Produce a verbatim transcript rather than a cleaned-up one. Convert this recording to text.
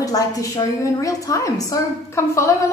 Would like to show you in real time, so come follow along.